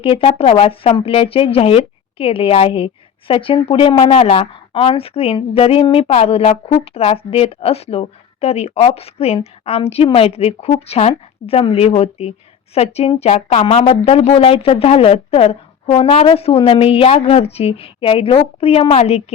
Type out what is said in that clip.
मालिकेचा प्रवास संपल्याचे जाहीर केले आहे. सचिन पुढे म्हणाला, ऑनस्क्रीन जरी मी पारूला खूप त्रास देत असलो तरी ऑफस्क्रीन आमची मैत्री खूप छान जमली होती. सचिनच्या कामाबद्दल बोलायचं झालं तर होणार सून मी या घरची या लोकप्रिय मालिकेत.